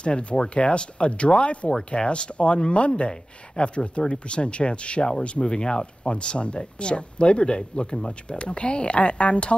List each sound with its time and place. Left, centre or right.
0.0 s speech: left